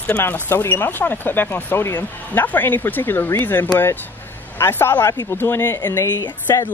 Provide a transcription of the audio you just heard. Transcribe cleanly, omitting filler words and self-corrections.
The amount of sodium. I'm trying to cut back on sodium, not for any particular reason, but I saw a lot of people doing it and they said